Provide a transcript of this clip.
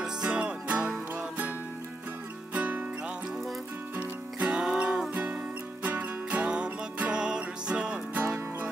Corazón, agua bendita. Come, come, come, corazón, agua.